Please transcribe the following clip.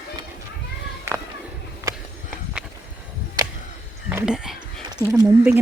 ഇവിടെ മുമ്പിങ്ങനെ.